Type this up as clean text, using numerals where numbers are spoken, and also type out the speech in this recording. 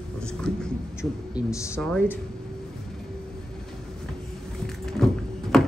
I'll just quickly jump inside.